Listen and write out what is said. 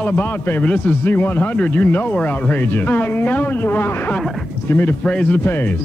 About, baby. This is Z100. You know we're outrageous. I know you are. Let's give me the phrase of the pays.